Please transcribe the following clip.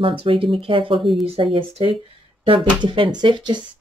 Month's reading, be careful who you say yes to. Don't be defensive. Just